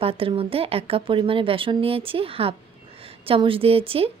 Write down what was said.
পাত্রের মধ্যে 1 কাপ পরিমাণে বেসন নিয়েছি, হাফ চামচ দিয়েছি।